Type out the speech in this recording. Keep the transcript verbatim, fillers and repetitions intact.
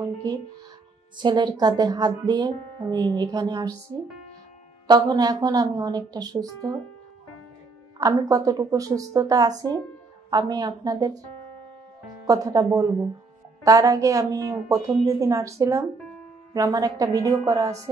এমনকি ছেলের কাঁধে হাত দিয়ে আমি এখানে আসছি। তখন এখন আমি অনেকটা সুস্থ। আমি কতটুকু সুস্থতা আছি আমি আপনাদের কথাটা বলবো। তার আগে আমি প্রথম যেদিন আসছিলাম, আমার একটা ভিডিও করা আছে।